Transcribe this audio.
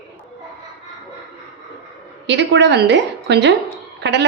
இது கூட வந்து கொஞ்சம் கடலை.